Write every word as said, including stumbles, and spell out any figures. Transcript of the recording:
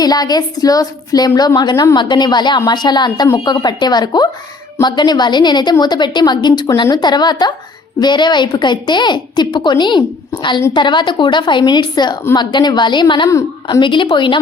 ఇలాగే స్లో ఫ్లేమ్లో మగనం మగ్గనివ్వాలి. ఆ మసాలా అంతా ముక్కకు పట్టే వరకు మగ్గనివ్వాలి. నేనైతే మూత పెట్టి మగ్గించుకున్నాను. తర్వాత వేరే వైపుకైతే తిప్పుకొని తర్వాత కూడా ఫైవ్ మినిట్స్ మగ్గనివ్వాలి. మనం మిగిలిపోయిన.